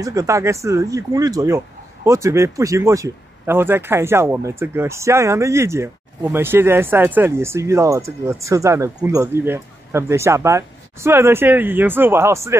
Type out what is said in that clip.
这个大概是1公里左右，我准备步行过去，然后再看一下我们这个襄阳的夜景。我们现在在这里是遇到了这个车站的工作人员，他们在下班。虽然呢现在已经是晚上10点。